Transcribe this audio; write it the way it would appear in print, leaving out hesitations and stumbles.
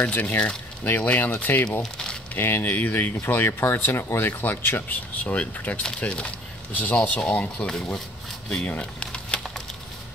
In here, they lay on the table, and either you can put all your parts in it or they collect chips, so it protects the table. This is also all included with the unit.